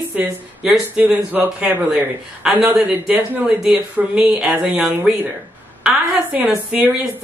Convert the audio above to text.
Your students' vocabulary. I know that it definitely did for me as a young reader. I have seen a serious